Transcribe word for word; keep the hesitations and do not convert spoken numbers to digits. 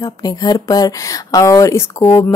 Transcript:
अपने घर पर। और इसको।